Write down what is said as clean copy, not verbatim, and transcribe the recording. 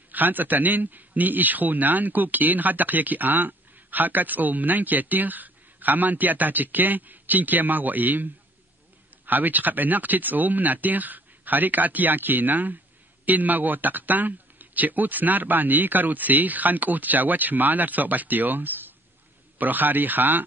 Ja ntz'etanin ni ix junan kuk'in ja taq yeki'a, ja k'a tz'um na nketij, ja man tiya' ta chike chi nkema wa'im. Ja wi chaqa b'enaq chi tz'um natij, jari' k'a tiyakina, y nmawotaq ta chi utz na rb'anik arutzil ja nk'ut chawach rma la rtzob'al Dios. Pero ja rija'.